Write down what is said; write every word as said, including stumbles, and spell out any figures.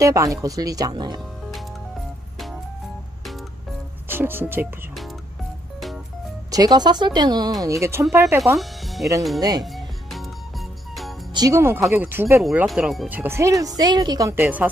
때 많이 거슬리지 않아요. 칠 진짜 이쁘죠? 제가 샀을 때는 이게 천팔백 원? 이랬는데 지금은 가격이 두 배로 올랐더라고요. 제가 세일, 세일 기간 때 샀.